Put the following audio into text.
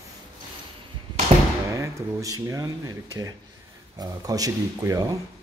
네, 들어오시면 이렇게 거실이 있고요.